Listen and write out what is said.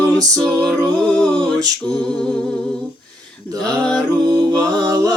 Сорочку дарувала.